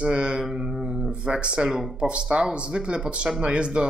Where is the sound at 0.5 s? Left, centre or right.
Right.